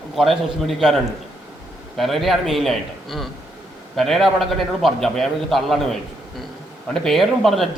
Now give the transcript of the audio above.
കുറേ സോഷ്യൽ മീഡിയക്കാരുണ്ട്. പെരേരയാണ് മെയിനായിട്ട്. പെരേര പടക്കന്നെ എന്നോട് പറഞ്ഞു. അപ്പോൾ ഞാൻ വിചാരിച്ചു തള്ളാണ് വിചാരിച്ചു. അവന്റെ പേരും പറഞ്ഞിട്ടില്ല.